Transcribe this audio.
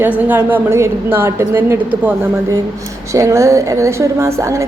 വ്യത്യാസം കാണുമ്പോൾ നമ്മൾ കരുതും നാട്ടിൽ നിന്ന് തന്നെ എടുത്ത് പോന്നാൽ മതി. പക്ഷേ ഞങ്ങൾ ഏകദേശം ഒരു മാസം അങ്ങനെ.